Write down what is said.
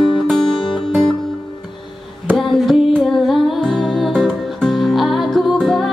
Dan biarlah aku.